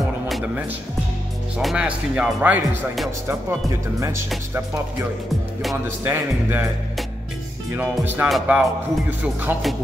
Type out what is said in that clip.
More than one dimension. So I'm asking y'all writers, like, yo, step up your dimension, step up your understanding that, you know, it's not about who you feel comfortable.